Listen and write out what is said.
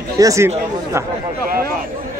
ياسين.